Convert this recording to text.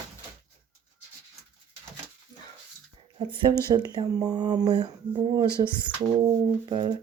А це вже для мами. Боже, супер.